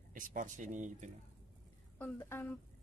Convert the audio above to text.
E-sports ini gitu loh. Untuk